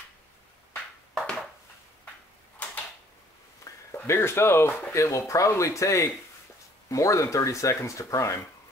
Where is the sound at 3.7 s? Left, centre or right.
Left.